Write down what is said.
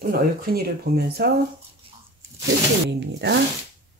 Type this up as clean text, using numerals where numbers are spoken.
얼큰이를 보면서 쓸 수 있습니다.